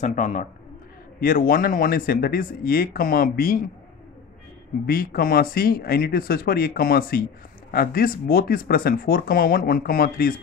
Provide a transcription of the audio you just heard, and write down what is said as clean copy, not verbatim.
Or not. Here 1 and 1 is same, that is A comma B, B comma C. I need to search for A comma C. This both is present, 4 comma 1, 1 comma 3 is